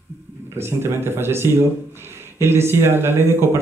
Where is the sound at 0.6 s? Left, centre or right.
Right.